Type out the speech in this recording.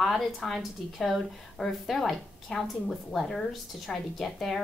Of time to decode, or if they're like counting with letters to try to get there.